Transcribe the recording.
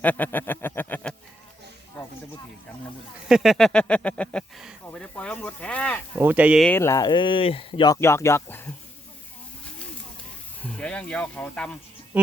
ก็เป็นตะบุถีกันนะบุญ ก็ไปได้ปล่อยล้มรถแท้ โอ้ใจเย็นล่ะเอ้ยหยอกหยอกหยอก เสียอย่างเดียวเขาตำ